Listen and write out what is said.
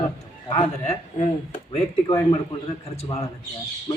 ಆದರೆ ವೈಯಕ್ತಿಕವಾಗಿ ಮಾಡ್ಕೊಂಡ್ರೆ ಖರ್ಚು ಭಾಳ ಆಗುತ್ತೆ.